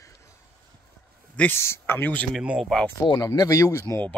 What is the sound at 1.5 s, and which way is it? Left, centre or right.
Speech, left.